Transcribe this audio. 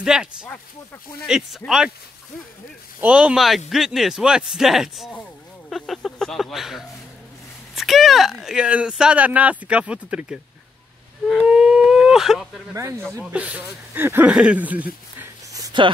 That? It's art. Oh my goodness, what's that? Sounds like a... Sta daarnaast, ik kan foto trekken. Stop.